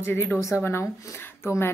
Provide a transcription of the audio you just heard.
यदि डोसा बनाऊं तो मैं।